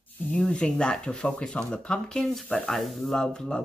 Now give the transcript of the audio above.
Using that to focus on the pumpkins, but I love, love,